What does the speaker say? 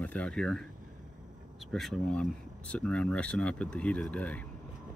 With out here, especially while I'm sitting around resting up at the heat of the day.